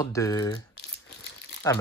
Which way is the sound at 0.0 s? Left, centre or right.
Centre.